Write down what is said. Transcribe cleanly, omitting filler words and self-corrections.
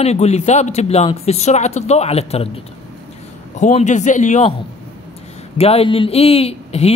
يقول لي ثابت بلانك في سرعة الضوء على التردد. هو مجزئ لي إياهم، قايل لي ال E هي.